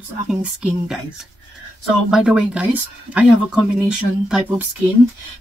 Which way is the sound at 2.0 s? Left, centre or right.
Centre.